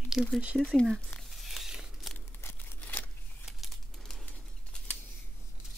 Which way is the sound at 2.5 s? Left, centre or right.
Left.